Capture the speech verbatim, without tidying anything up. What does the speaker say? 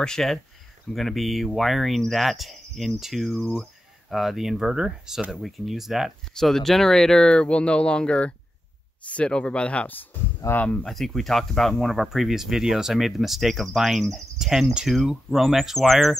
Shed. I'm gonna be wiring that into uh, the inverter so that we can use that. So the generator will no longer sit over by the house. Um, I think we talked about in one of our previous videos, I made the mistake of buying ten two Romex wire.